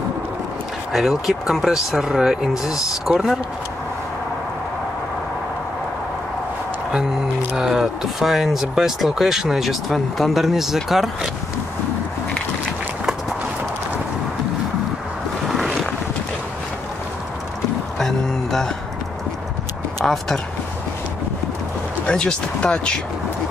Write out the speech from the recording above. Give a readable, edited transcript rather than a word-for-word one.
I will keep compressor in this corner, and to find the best location I just went underneath the car. And after I just attach.